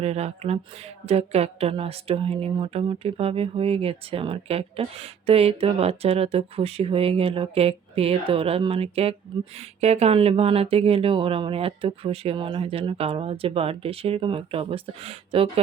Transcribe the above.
রাখলাম। যাক, কেকটা নষ্ট হয়নি, মোটামুটিভাবে হয়ে গেছে আমার কেকটা। তো এই তো বাচ্চারা তো খুশি হয়ে গেল কেক পেয়ে। তো ওরা মানে কেক কেক আনলে বানাতে গেলেও ওরা মানে এত খুশি, মনে হয় যেন কারো আজ বার্থডে, সেরকম একটা অবস্থা। তো।